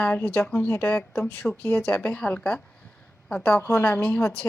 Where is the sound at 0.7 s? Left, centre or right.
Left.